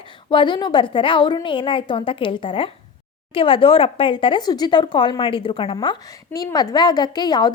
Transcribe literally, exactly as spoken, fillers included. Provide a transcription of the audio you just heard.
ವಧುನು ಬರ್ತಾರೆ. ಅವರು ಏನಾಯಿತು ಅಂತ ಕೇಳ್ತಾರೆ. ಅದಕ್ಕೆ ವಧು ಅವ್ರ ಅಪ್ಪ ಹೇಳ್ತಾರೆ, ಸುಜಿತ್ ಅವ್ರು ಕಾಲ್ ಮಾಡಿದ್ರು ಕಣಮ್ಮ, ನೀನು ಮದುವೆ ಆಗೋಕ್ಕೆ ಯಾವುದೋ.